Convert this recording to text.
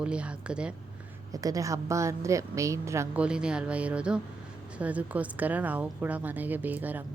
ಹಾಕಿದೆ. ಯಾಕಂದರೆ ಹಬ್ಬ ಅಂದರೆ ಮೇಯ್ನ್ ರಂಗೋಲಿನೇ ಅಲ್ವಾ ಇರೋದು. ಸೊ ಅದಕ್ಕೋಸ್ಕರ ನಾವು ಕೂಡ ಮನೆಗೆ ಬೇಗ.